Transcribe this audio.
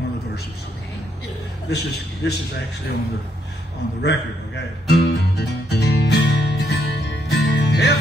One of the verses. Okay. This is actually on the record, okay?